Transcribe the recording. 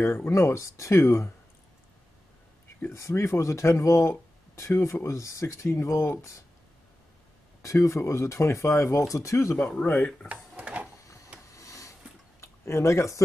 Well, no, it's 2. You get 3 if it was a 10 volt, 2 if it was 16 volts, 2 if it was a 25 volt. So 2 is about right. And I got